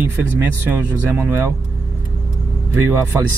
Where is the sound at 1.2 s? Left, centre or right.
Right.